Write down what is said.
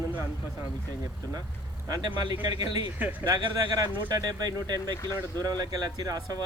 అందుకోసం ఆ విషయం చెప్తున్నా. అంటే మళ్ళీ ఇక్కడికి వెళ్ళి దగ్గర దగ్గర 170-180 కిలోమీటర్ దూరంలోకి వెళ్ళి వచ్చి.